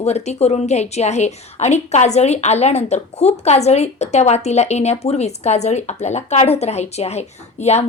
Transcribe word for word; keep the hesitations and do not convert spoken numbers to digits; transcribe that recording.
वरती करून घ्यायची आहे आणि काजळी आल्यानंतर खूप काजळी त्या वातीला येण्यापूर्वीच काजळी आपल्याला काढत राहायची आहे. या.